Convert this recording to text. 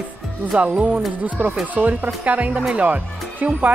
Dos alunos, dos professores, para ficar ainda melhor. Tinha um par